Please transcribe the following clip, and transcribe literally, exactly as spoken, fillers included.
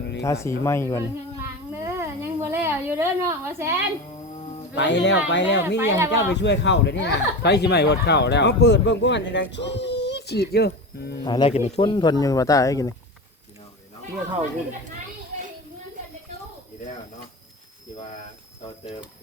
ทาสีใหม่ก่อน ข้างหลังเด้อยังบ่แล้วอยู่เด้อเนาะว่าแซน ไปแล้วไปแล้วมีอย่างเจ้าไปช่วยเข้าเดี๋ยวนี้นะ ไฟสิไหม้หดเข้าแล้ว มาเปิดเบิ่งบ่มันจังได๋ฉีดอยู่ หาแรกกินนี่ทนทนอยู่ว่าตาไอ้กินนี่ ช่วยเข้าพุ่น ดีแล้วเนาะที่ว่าต่อเติม